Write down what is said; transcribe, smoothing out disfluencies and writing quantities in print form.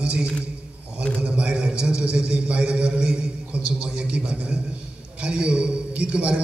यो चाहिँ हलभन्दा बाहिर हुन्छ, त्यो चाहिँ त्यही बाहिर गएर नै खोल्छु म, यहाँ केही भन्दैन। खालि यो गीतको बारेमा।